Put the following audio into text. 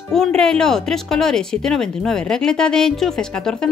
Un reloj, 3 colores, 7,99. Regleta de enchufes, 14,99.